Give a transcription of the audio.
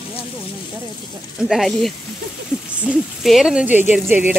Dahlia പേരൊന്നും ചോദിക്കരുത് ചെടിയുടെ.